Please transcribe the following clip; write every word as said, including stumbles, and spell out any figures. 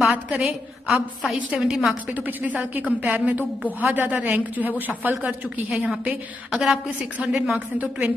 बात करें अब पाँच सौ सत्तर मार्क्स पे, तो पिछले साल के कंपेयर में तो बहुत ज्यादा रैंक जो है वो शफल कर चुकी है यहाँ पे। अगर आपके छह सौ मार्क्स हैं तो।